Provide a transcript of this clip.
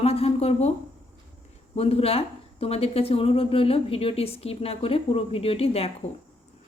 সমাধান করব। বন্ধুরা, তোমাদের কাছে অনুরোধ রইল, ভিডিওটি স্কিপ না করে পুরো ভিডিওটি দেখো।